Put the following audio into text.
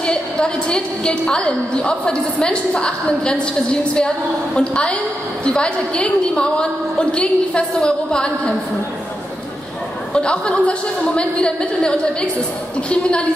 Solidarität gilt allen, die Opfer dieses menschenverachtenden Grenzregimes werden und allen, die weiter gegen die Mauern und gegen die Festung Europa ankämpfen. Und auch wenn unser Schiff im Moment wieder im Mittelmeer unterwegs ist, die Kriminalisierung